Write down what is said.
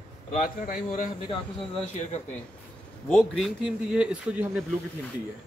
रात का टाइम हो रहा है, हमने कहा आपके साथ ज़रा शेयर करते हैं। वो ग्रीन थीम दी है, इसको जी हमने ब्लू की थीम दी है।